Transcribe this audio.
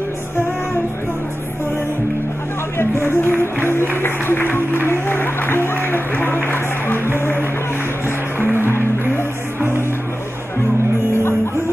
Have got to find another place to let their hearts collide. Just promise me you'll never.